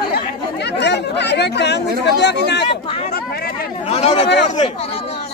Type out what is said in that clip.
अरे टांग उठ दिया कि ना तो।